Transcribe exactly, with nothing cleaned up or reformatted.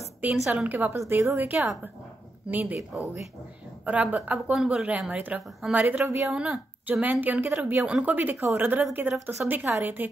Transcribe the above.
तीन साल उनके वापस दे दोगे क्या आप? नहीं दे पाओगे। और अब अब कौन बोल रहा है हमारी तरफ? हमारी तरफ भी आओ ना, जो मेहनती है उनकी तरफ भी आओ, उनको भी दिखाओ। रद रद की तरफ तो सब दिखा रहे थे।